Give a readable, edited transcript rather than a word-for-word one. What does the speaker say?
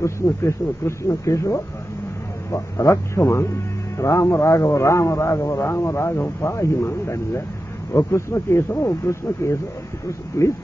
Krishna Keshava, Krishna Keshava, Rakshaman, Rama Raghava, Rama Raghava, Rama Raghava, Pahimam, that is that. O Krishna Keshava, O Krishna Keshava, Krishna, please.